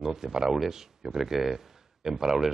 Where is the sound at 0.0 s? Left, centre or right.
Centre.